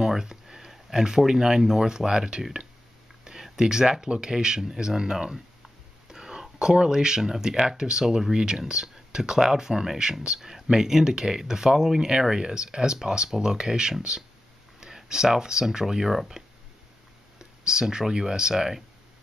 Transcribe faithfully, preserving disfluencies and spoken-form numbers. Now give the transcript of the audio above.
North and forty-nine north latitude. The exact location is unknown. Correlation of the active solar regions to cloud formations may indicate the following areas as possible locations: South Central Europe, Central U S A.